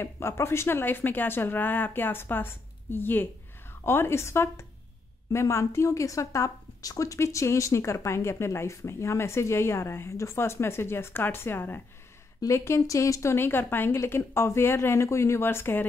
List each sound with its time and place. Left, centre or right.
0.0 s a woman's voice: left
12.4 s a woman's voice: left